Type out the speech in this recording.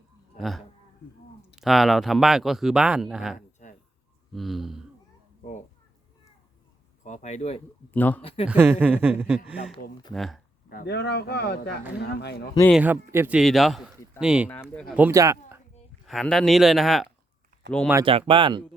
อ่ะ ถ้าเราทำบ้านก็คือบ้านนะฮะ ใช่ อืม ก็ขออภัยด้วย เนาะ ครับผม นะ ครับ เดี๋ยวเราก็จะ ทำห้องน้ำให้เนาะ นี่ครับ FC เดี๋ยว ติดตั้ง นี่ ห้องน้ำด้วยครับ ผมจะหันด้านนี้เลยนะฮะ ลงมาจากบ้าน